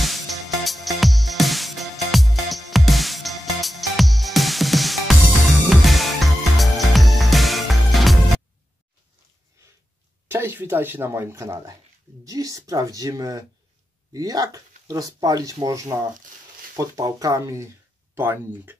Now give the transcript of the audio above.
Cześć, witajcie na moim kanale. Dziś sprawdzimy, jak rozpalić można podpałkami palnik.